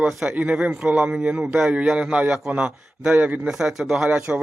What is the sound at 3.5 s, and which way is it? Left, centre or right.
Speech, centre.